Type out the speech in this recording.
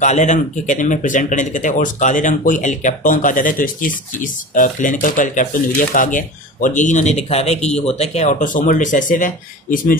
काले रंग के कहते हैं में प्रेजेंट करने दिक्कत है और उस काले रंग को ही एल्केप्टोन कहा जाता है, तो इसकी इस क्लिनिकल को एल्केप्टोनूरिया कहा गया। और यही इन्होंने दिखाया है कि ये होता क्या है, ऑटोसोमल रिसेसिव है। इसमें।